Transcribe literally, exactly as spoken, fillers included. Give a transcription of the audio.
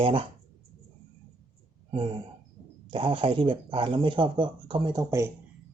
นะ อืม แต่ถ้าใครที่แบบอ่านแล้วไม่ชอบก็ก็ไม่ต้องไป